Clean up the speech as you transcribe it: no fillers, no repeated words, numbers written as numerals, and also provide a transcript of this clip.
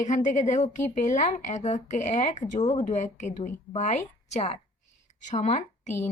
এখান থেকে দেখো কি পেলাম, 1 1 1 যোগ 2 1 2 বাই 4 সমান 3।